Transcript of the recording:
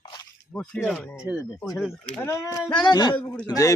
ছেড়ে দে, ছেড়ে দে। যেই।